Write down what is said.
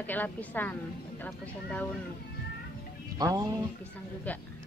Pakai lapisan daun. Oh. Pisang juga.